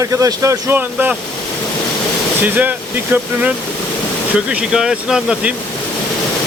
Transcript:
Arkadaşlar, şu anda size bir köprünün çöküş hikayesini anlatayım.